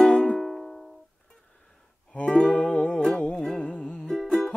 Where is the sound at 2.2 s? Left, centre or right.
Left.